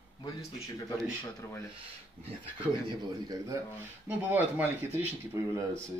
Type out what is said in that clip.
Были ли случаи, когда уши отрывали? Нет, такого не было никогда. Ну, бывают маленькие трещинки появляются.